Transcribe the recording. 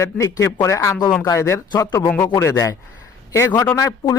নিক্ষেপ করে আন্দোলনকারীদের ছত্রভঙ্গ করে দেয়। এ ঘটনায় পুলিশ।